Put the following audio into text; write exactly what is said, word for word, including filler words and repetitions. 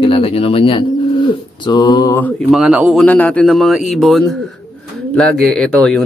Kilala nyo naman yan. So, yung mga nauuna natin ng mga ibon, lagi, ito yung